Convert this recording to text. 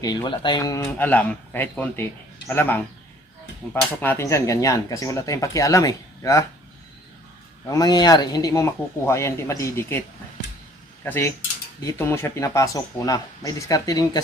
Okay, wala tayong alam kahit konti. Malamang, yung pasok natin dyan, ganyan. Kasi wala tayong pakialam eh. Di ba? Ang mangyayari, hindi mo makukuha yan, hindi madidikit. Kasi dito mo siya pinapasok muna. May diskarte din kasi.